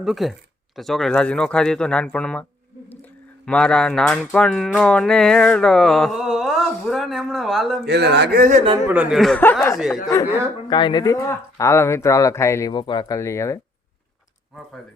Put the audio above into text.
દુખે તો ચોકલેટ જાજી ન ખાધી તો નાનપણમાં. મારા નાનપણનો નેડો. ભૂરાને હમણાં વાલમ. એટલે લાગે છે નાનપણનો નેડો ક્યાં છે ઈ તો કે. કાંઈ નથી. હાલો મિત્રો, હાલો ખાઈ લઈ, બપોરા કરી લઈએ હવે.